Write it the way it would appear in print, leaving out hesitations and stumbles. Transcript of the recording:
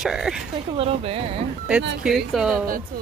It's like a little bear. It's cute though.